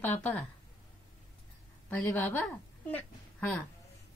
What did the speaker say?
पापा, पहले बाबा। ना। हाँ।